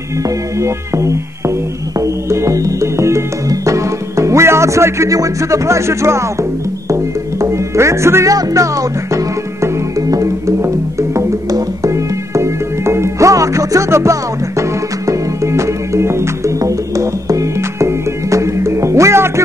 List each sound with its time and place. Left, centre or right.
0.2 s music: right
5.1 s music: right
8.3 s music: right
16.5 s music: right